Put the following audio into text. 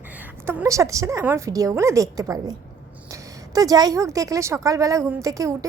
তোমরা সাথে সাথে আমার ভিডিওগুলো দেখতে পারবে। তো যাই হোক, দেখলে সকালবেলা ঘুম থেকে উঠে।